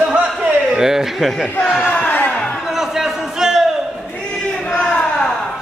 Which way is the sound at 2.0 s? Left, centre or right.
Left.